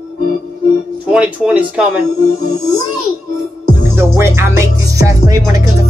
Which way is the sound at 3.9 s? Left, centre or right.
Centre.